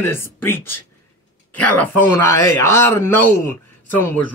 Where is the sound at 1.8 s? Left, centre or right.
Centre.